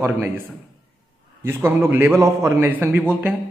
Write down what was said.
Organisation, जिसको हम लोग level of organisation भी बोलते हैं।